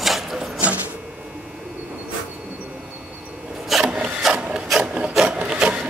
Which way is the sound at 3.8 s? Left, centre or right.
Centre.